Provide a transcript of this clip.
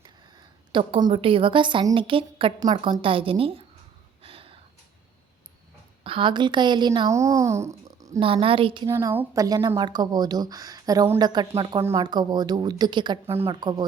ತೊಕ್ಕೊಂಬಿಟ್ಟು ಇವಾಗ ಸಣ್ಣಕ್ಕೆ ಕಟ್ ಮಾಡ್ಕೊತಾ ಇದ್ದೀನಿ. ಹಾಗಲಕಾಯಲ್ಲಿ ನಾವು ನಾನಾ ರೀತಿಯ ನಾವು ಪಲ್ಯನ ಮಾಡ್ಕೋಬೋದು. ರೌಂಡಾಗಿ ಕಟ್ ಮಾಡ್ಕೊಂಡು ಮಾಡ್ಕೋಬೋದು, ಉದ್ದಕ್ಕೆ ಕಟ್ ಮಾಡಿ ಮಾಡ್ಕೋಬೋದು.